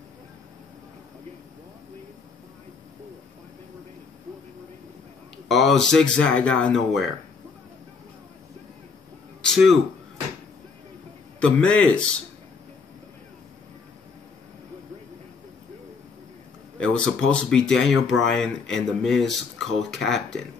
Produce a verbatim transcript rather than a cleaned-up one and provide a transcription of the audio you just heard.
Oh, zigzag out of nowhere. Two. The Miz. It was supposed to be Daniel Bryan and The Miz co-captain.